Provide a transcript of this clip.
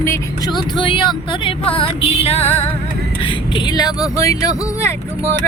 শুধুই অন্তরে ভাঙিলা, কি লাভ হইল এক মরা।